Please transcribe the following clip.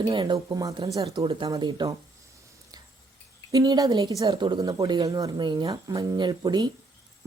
വേണ്ട ഉപ്പ് മാത്രം ചേർത്ത് കൊടുത്താൽ മതി കേട്ടോ. പിന്നീട് അതിലേക്ക് ചേർത്ത് കൊടുക്കുന്ന പൊടികൾ എന്ന് പറഞ്ഞു കഴിഞ്ഞാൽ മഞ്ഞൾപ്പൊടി,